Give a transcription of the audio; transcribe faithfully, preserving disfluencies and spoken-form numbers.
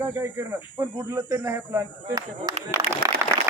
काय काय करणार, पण बुडलं तरी नाही प्लान त्यांच्या.